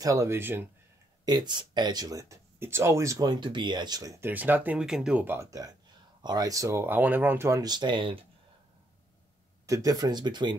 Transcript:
Television, it's edgelet. It's always going to be edgelet. There's nothing we can do about that. All right, so I want everyone to understand the difference between